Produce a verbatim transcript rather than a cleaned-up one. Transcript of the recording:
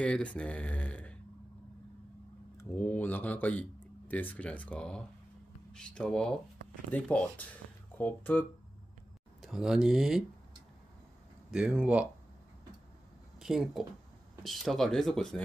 ですね。おー、なかなかいいデスクじゃないですか。下は電気ポット、コップ、棚に電話、金庫、下が冷蔵庫ですね。